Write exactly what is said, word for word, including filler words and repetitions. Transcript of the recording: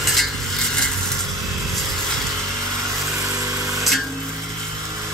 (no speech)